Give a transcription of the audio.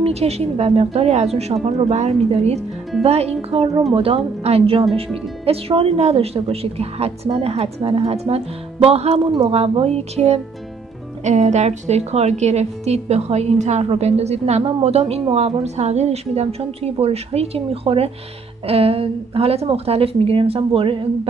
می‌کشید و مقداری از اون شاپان رو برمی‌دارید و این کار رو مدام انجامش می‌دید. اصراری نداشته باشید که حتما حتما حتما با همون مقوایی که در ابتدای کار گرفتید بخوای این طرح رو بندازید. نه، من مدام این مقوا رو تغییرش می‌دم، چون توی برش هایی که می‌خوره حالت مختلف می‌گیره. مثلا.